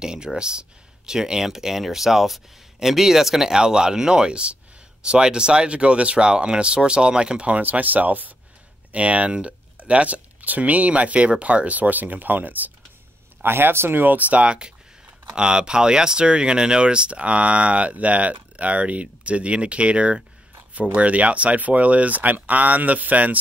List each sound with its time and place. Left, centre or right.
0.0 s speech: centre
7.6 s speech: right
13.4 s speech: right